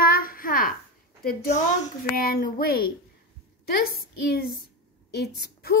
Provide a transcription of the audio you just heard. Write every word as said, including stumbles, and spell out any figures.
Ha ha! The dog ran away. This is its poo.